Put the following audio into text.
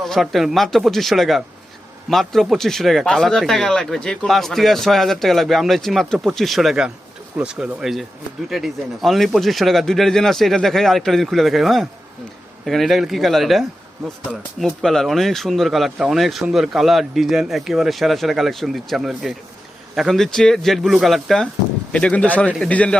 Short time মাত্র 2500 টাকা, মাত্র 2500 টাকা। কালার 5,000 টাকা লাগবে যে কোনো 5 থেকে 6,000 টাকা লাগবে। আমরা দিচ্ছি মাত্র 2500 টাকা। ক্লোজ করে দাও। এই যে দুইটা ডিজাইন আছে। অনলি 2500 টাকা। দুইটা ডিজাইন আছে, এটা দেখাই, আরেকটা ডিজাইন খুলে দেখাই। হ্যাঁ, এখানে এটা কি কালার? এটা move colour. Move colour, অনেক সুন্দর কালারটা, অনেক সুন্দর কালার ডিজাইন, একেবারে সেরা সেরা কালেকশন দিচ্ছে আপনাদেরকে। এখন দিচ্ছে জেড ব্লু কালারটা, এটা কিন্তু ডিজাইনটা।